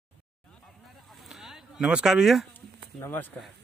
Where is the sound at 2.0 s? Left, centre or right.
Centre.